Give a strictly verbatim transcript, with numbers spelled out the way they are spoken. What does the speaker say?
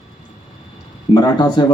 Maratha Seva.